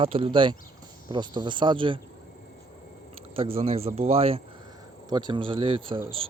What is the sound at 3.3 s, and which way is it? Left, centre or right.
Speech, right.